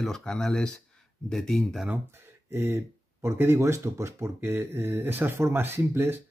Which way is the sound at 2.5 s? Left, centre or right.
Right.